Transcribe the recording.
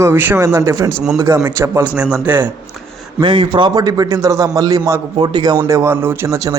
ఇంకో విషయం ఏంటంటే ఫ్రెండ్స్, ముందుగా మీకు చెప్పాల్సింది ఏంటంటే, మేము ఈ ప్రాపర్టీ పెట్టిన తర్వాత మళ్ళీ మాకు పోటీగా ఉండేవాళ్ళు చిన్న చిన్న.